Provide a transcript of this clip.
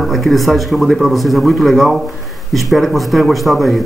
Aquele site que eu mandei para vocês é muito legal. Espero que você tenha gostado aí.